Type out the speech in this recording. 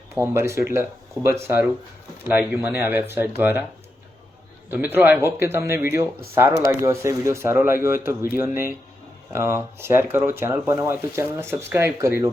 Form ભરીશું. એટલે ખૂબ જ સારું લાગ્યું મને આ વેબસાઇટ દ્વારા. તો મિત્રો, I hope કે તમને વિડીયો સારો લાગ્યો હશે. વિડીયો સારો લાગ્યો હોય તો વિડીયોને શેર કરો. ચેનલ પર નવા હોય તો ચેનલને સબસ્ક્રાઈબ કરી લો.